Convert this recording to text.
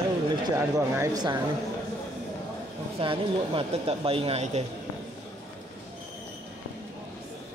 នេះច្រើនរាល់ថ្ងៃផ្សារនេះ ផ្សារនេះលក់មួយអាទិត្យតែ3ថ្ងៃទេ។